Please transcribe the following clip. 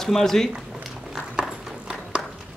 Kumarji.